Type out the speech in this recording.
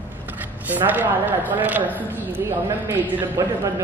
Rena bjala la tswalela ka la sukiri, ga ona metsi, le bottle.